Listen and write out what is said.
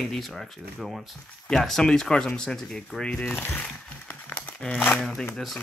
These are actually the good ones. Yeah, some of these cards I'm sent to get graded. And I think this